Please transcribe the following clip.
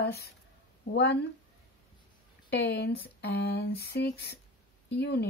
1 tens and 6 unit.